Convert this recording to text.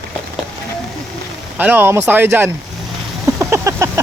Ano, kamusta kayo dyan?